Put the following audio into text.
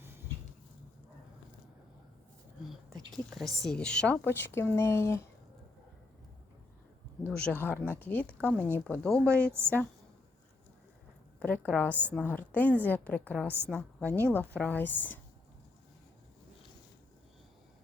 Такі красиві шапочки в неї. Дуже гарна квітка, мені подобається. Прекрасна гортензія, прекрасна. Ваніла Фрайс.